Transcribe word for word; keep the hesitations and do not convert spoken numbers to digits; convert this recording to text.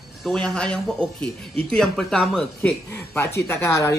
Tu yang hayang pun okey. Itu yang pertama, kek. Pakcik takkan hari.